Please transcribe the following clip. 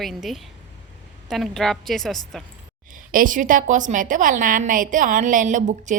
పోయింది, తనకు డ్రాప్ చేసి వస్తాం. యశ్విత కోసం అయితే వాళ్ళ నాన్న అయితే ఆన్లైన్లో బుక్.